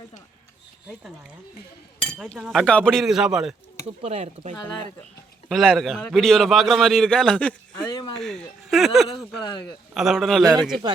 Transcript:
அக்கா, அப்படி இருக்கு சாப்பாடு? சூப்பரா இருக்கு. நல்லா இருக்கு. நல்லா இருக்கா? வீடியோவில் பார்க்குற மாதிரி இருக்கா இல்லை? அதே மாதிரி இருக்கு, அதை விட சூப்பரா இருக்கு. அதை விட நல்லா இருக்கு.